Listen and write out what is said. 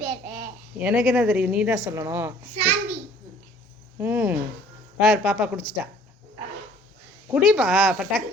எனக்கு என்ன தெரியும், நீ தான் சொல்லணும். சாந்தி. ம், பார், பாப்பா குடிச்சிட்டா. குடிப்பா. டக்.